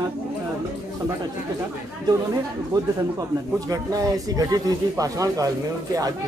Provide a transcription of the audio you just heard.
सम्राट अशोक के साथ, जो उन्होंने बौद्ध धर्म को अपना लिया। कुछ घटनाएं ऐसी घटित हुई थी पाषाण काल में, उनके।